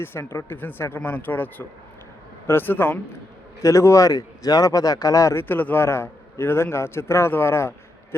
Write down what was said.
Centre, tiffin centre మనం చూడొచ్చు. ప్రస్తుతం తెలుగువారి జానపద కళా రీతుల ద్వారా ఈ విధంగా చిత్రాల ద్వారా.